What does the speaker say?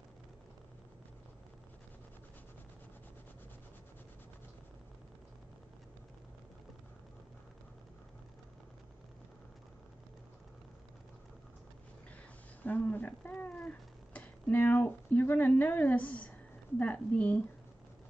So I got there. Now you're going to notice that the